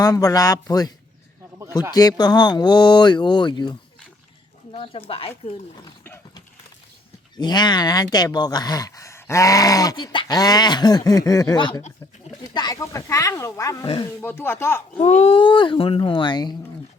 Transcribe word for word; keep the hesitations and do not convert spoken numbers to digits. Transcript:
อนบ่หลับเฮ้ย ผู้เจ็บก็ห้องโว้ยโอ้ยอยู่ นอนสบายคืน อีห่านะหันใจบอกอะแอะ สิตาย แอะ สิตายเขาก็ค้างหรอวะมันบ่ทั่วท้อง โอ้ยหุนหวย